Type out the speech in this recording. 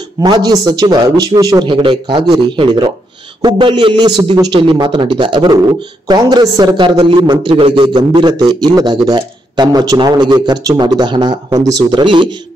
ಮಾಜಿ ಸಚಿವ ವಿಶ್ವೇಶ್ವರ ಹೆಗಡೆ ಕಾಗೇರಿ ಹೇಳಿದರು. ಹುಬ್ಬಳ್ಳಿಯಲ್ಲಿ ಸುದ್ದಿಗೋಷ್ಠಿಯಲ್ಲಿ ಮಾತನಾಡಿದ ಅವರು, ಕಾಂಗ್ರೆಸ್ ಸರ್ಕಾರದಲ್ಲಿ ಮಂತ್ರಿಗಳಿಗೆ ಗಂಭೀರತೆ ಇಲ್ಲದಾಗಿದೆ. ತಮ್ಮ ಚುನಾವಣೆಗೆ ಖರ್ಚು ಮಾಡಿದ ಹಣ ಹೊಂದಿಸುವುದರಲ್ಲಿ